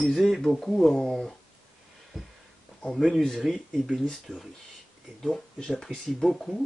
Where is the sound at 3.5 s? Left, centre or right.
Centre.